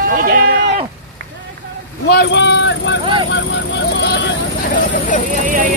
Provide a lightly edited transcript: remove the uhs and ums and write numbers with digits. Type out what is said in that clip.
いけー。わいわいわいわいわいわいわい。いやいやいや。